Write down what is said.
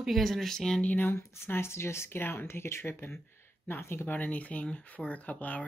Hope you guys understand, you know, it's nice to just get out and take a trip and not think about anything for a couple hours.